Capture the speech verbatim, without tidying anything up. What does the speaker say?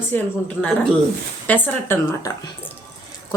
అనుకుంటున్నారా? పెసరట్టు అనమాట.